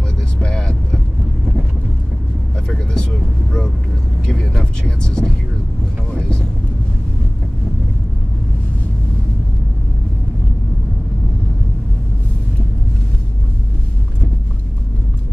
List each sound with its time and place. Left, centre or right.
0.4 s vehicle: centre
2.7 s vehicle: centre